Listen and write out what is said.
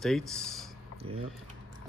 States. Yep.